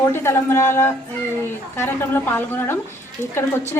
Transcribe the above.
కోటి తలంబ్రాల కార్యక్రమంలో పాల్గొనడం, ఇక్కడికి వచ్చిన.